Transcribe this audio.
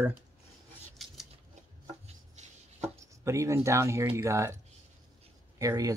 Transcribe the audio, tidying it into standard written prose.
But even down here you got areas.